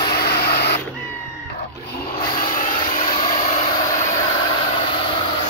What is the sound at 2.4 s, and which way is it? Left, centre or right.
Vehicle, left.